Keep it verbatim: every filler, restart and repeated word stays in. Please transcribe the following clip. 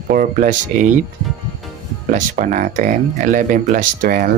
four plus eight, plus pa natin. eleven plus twelve.